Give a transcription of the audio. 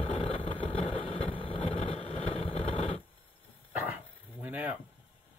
Went out.